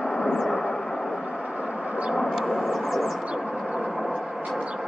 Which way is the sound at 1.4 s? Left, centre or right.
Centre.